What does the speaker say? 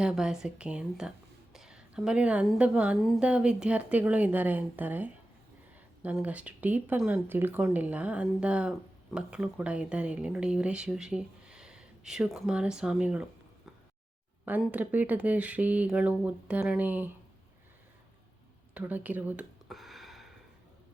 ವಿದ್ಯಾಭ್ಯಾಸಕ್ಕೆ ಅಂತ. ಆಮೇಲೆ ಅಂಧ ಅಂಧ ವಿದ್ಯಾರ್ಥಿಗಳು ಇದ್ದಾರೆ ಅಂತಾರೆ. ನನಗಷ್ಟು ಡೀಪಾಗಿ ನಾನು ತಿಳ್ಕೊಂಡಿಲ್ಲ. ಅಂಧ ಮಕ್ಕಳು ಕೂಡ ಇದ್ದಾರೆ ಇಲ್ಲಿ ನೋಡಿ. ಇವರೇ ಶಿವಕುಮಾರ ಸ್ವಾಮಿಗಳು. ಮಂತ್ರಪೀಠದ ಶ್ರೀಗಳು ಉದ್ಧರಣೆ ತೊಡಗಿರುವುದು.